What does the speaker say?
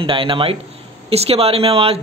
Dynamite, इसके बारे में हम आज।